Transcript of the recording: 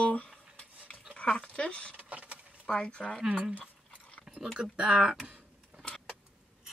Practice by Drake. Look at that.